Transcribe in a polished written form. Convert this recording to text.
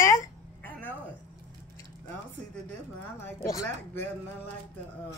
I know it. I don't see the difference. I like the black better than I like the.